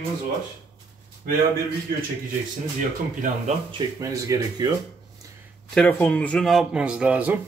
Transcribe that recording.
Var. Veya bir video çekeceksiniz. Yakın plandan çekmeniz gerekiyor. Telefonunuzu ne yapmanız lazım?